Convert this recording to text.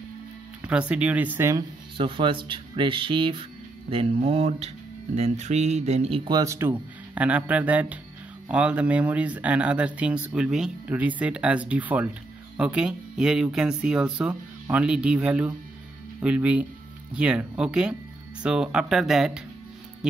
Procedure is same. So first press shift, then mode, then 3, then equals to, and after that all the memories and other things will be reset as default. Okay, here you can see also only D value will be here. Okay, so after that